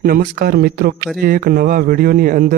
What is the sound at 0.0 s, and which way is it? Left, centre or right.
A man's voice, right.